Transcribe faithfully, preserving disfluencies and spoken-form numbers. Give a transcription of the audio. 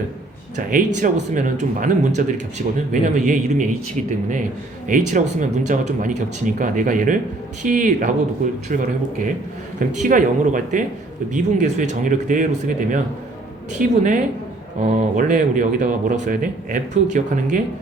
자, h라고 쓰면은 좀 많은 문자들이 겹치거든. 왜냐면 얘 이름이 h이기 때문에 h라고 쓰면 문자가 좀 많이 겹치니까 내가 얘를 t라고 놓고 출발을 해볼게. 그럼 t가 영으로 갈 때 미분계수의 정의를 그대로 쓰게 되면 t분의 어 원래 우리 여기다가 뭐라고 써야 돼? f 기억하는 게.